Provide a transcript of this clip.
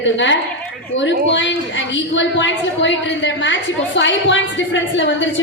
இருக்குங்க. ஒரு point and equal பாயிண்ட்ஸ்ல போயிட்டு இருந்த மேட்ச் இப்போ 5 பாயிண்ட்ஸ் டிஃபரன்ஸ்ல வந்துருச்சு.